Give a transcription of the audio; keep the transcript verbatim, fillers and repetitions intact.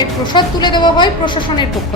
প্রসাদ তুলে দেওয়া হয় প্রশাসনের পক্ষ।